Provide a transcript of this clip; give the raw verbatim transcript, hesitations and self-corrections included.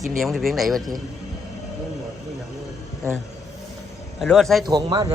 กินเลี้ยงมันสิเป็นจั่งใดวะที เออเอารถใส่ถุงมา。